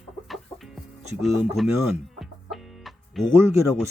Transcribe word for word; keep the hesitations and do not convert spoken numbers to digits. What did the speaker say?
지금 보면 오골계라고.